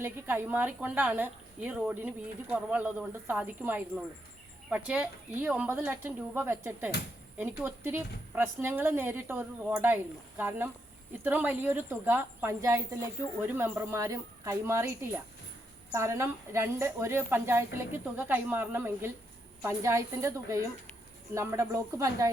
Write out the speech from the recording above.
കൈമാറിക്കൊണ്ടാണ് ഈ റോഡിന് വീതി കുറവുള്ളതുകൊണ്ട് സാധിക്കുമായിരുന്നുള്ളൂ. പക്ഷേ ഈ 9 ലക്ഷം രൂപ വെച്ചിട്ട് എനിക്ക് ഒത്തിരി പ്രശ്നങ്ങൾ നേരിട്ട ഒരു റോഡായിരുന്നു. കാരണം ഇത്രയും വലിയൊരു തുക പഞ്ചായത്തിലേക്ക് ഒരു മെമ്പർമാരും കൈമാറിയിട്ടില്ല. കാരണം ഒരു പഞ്ചായത്തിലേക്ക് തുക കൈമാറണമെങ്കിൽ പഞ്ചായത്തിന്റെ തുകയും നമ്മുടെ ബ്ലോക്ക് പഞ്ചായത്ത്.